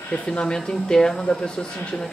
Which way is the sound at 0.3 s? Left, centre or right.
Centre.